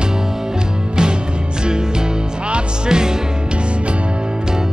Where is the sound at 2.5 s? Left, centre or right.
Centre.